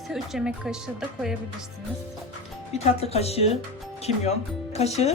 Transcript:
3 yemek kaşığı da koyabilirsiniz. Bir tatlı kaşığı kimyon, kaşığı.